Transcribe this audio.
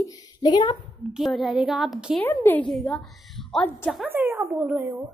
लेकिन आप गेम जाइएगा, आप गेम देखिएगा और जहाँ से आप बोल रहे हो।